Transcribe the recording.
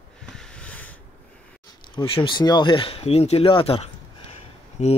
В общем, снял я вентилятор.